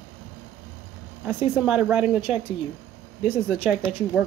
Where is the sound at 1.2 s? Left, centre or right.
Centre.